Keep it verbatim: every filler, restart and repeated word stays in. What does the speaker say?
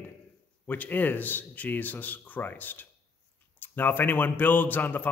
Which is Jesus Christ. Now, if anyone builds on the